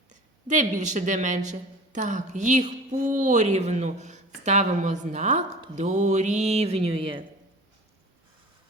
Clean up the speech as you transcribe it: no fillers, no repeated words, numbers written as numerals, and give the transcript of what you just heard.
Де більше, де менше? Так, їх порівну. Ставимо знак дорівнює.